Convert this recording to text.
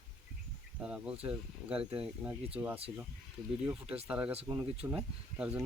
তারা বলছে গাড়িতে না কিছু আছিল, তো ভিডিও ফুটেজ তার কাছে কোনো কিছু নাই, তার জন্য।